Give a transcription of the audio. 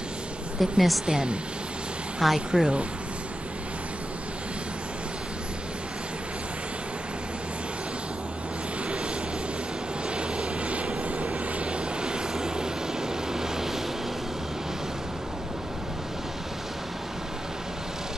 Thickness thin. High crew.